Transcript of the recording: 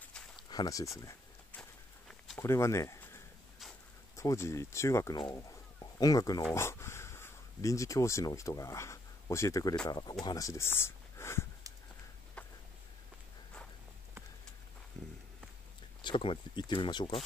話ですね。これはね、当時中学の音楽の臨時教師の人が教えてくれたお話です。近くまで行ってみましょうか。